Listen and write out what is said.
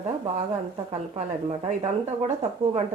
బాగా అంతా కలపాలన్నమాట. ఇదంతా కూడా తక్కువ మంట.